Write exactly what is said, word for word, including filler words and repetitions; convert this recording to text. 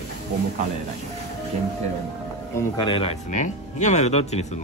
オムカレーライス。限定オムカレー。オムカレーライスね。ヤマルどっちにするの？